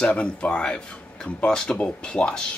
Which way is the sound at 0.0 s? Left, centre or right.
Left.